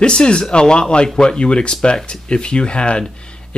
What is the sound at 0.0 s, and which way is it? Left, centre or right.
Speech, left.